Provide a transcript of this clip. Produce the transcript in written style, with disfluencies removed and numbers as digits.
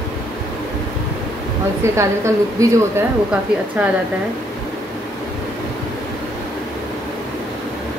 और इससे काजल का लुक भी जो होता है वो काफ़ी अच्छा आ जाता है।